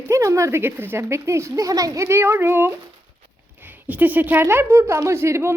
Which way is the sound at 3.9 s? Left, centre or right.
Right.